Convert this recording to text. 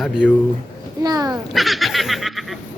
Love you. No.